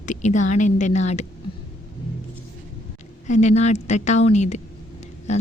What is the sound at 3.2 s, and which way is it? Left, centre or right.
Speech, left.